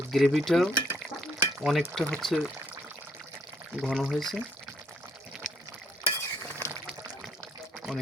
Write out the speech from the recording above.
গ্রেভিটাও অনেকটা হচ্ছে ঘন হয়েছে।